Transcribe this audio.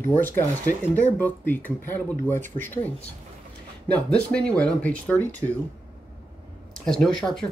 Doris Gazda in their book, The Compatible Duets for Strings. Now, this minuet on page 32 has no sharps or